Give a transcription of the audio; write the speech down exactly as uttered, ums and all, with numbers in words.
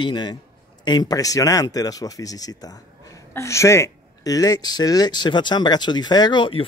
È impressionante la sua fisicità. Cioè, lei, se, lei, se facciamo braccio di ferro, io.